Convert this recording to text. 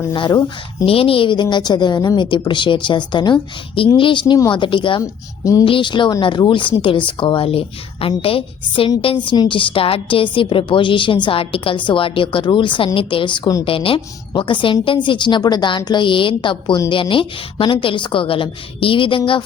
ఉన్నారు. నేను ఏ విధంగా చదివానో మీతో ఇప్పుడు షేర్ చేస్తాను. ఇంగ్లీష్ని మొదటిగా ఇంగ్లీష్లో ఉన్న రూల్స్ని తెలుసుకోవాలి. అంటే సెంటెన్స్ నుంచి స్టార్ట్ చేసి ప్రిపోజిషన్స్, ఆర్టికల్స్, వాటి యొక్క రూల్స్ అన్నీ తెలుసుకుంటేనే ఒక సెంటెన్స్ ఇచ్చినప్పుడు దాంట్లో ఏం తప్పు ఉంది అని మనం తెలుసుకోగలం. ఈ విధంగా.